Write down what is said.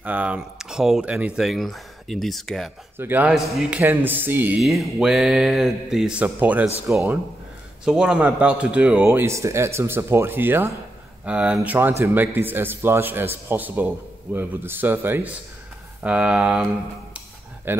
hold anything in this gap. So guys, you can see where the support has gone. So what I'm about to do is to add some support here. I'm trying to make this as flush as possible with the surface. And